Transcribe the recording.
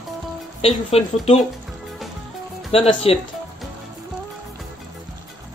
Et je vous ferai une photo dans l'assiette.